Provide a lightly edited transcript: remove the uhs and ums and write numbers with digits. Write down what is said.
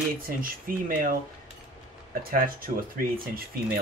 8 inch female attached to a 3/8 inch female.